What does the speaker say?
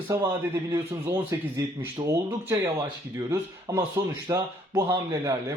Kısa vadede biliyorsunuz 18.70'te oldukça yavaş gidiyoruz ama sonuçta bu hamlelerle